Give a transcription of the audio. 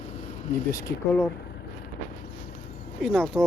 Niebieski kolor. I na to.